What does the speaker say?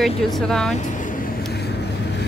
Jules Lounge.